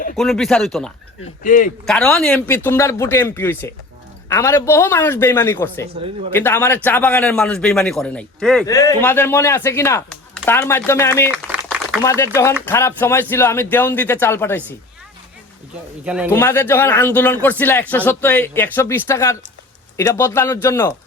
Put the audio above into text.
কোনো বিচার হইতো না। কারণ এমপি তোমরার বুটে এমপি হইছে। আমারে বহু মানুষ বেইমানি করছে, কিন্তু আমার চা বাগানের মানুষ বেইমানি করে নাই। তোমাদের মনে আছে কিনা? তার মাধ্যমে আমি তোমাদের যখন খারাপ সময় ছিল আমি দেউন দিতে চাল পাঠাইছি। তোমাদের যখন আন্দোলন করছিল 170 120 টাকার এটা বদলানোর জন্য।